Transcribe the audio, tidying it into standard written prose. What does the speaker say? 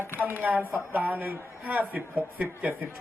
ทำงานสัปดาห์หนึ่ง50 60 70